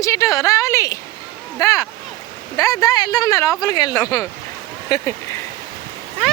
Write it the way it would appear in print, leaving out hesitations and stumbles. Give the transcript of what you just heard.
ఇటు రావాలి. దా దా దా, వెళ్దాం, దా, లోపలికి వెళ్దాం.